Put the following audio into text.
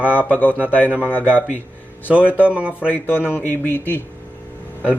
Makakapag-out na tayo ng mga gapi. So ito mga fry to ng ABT.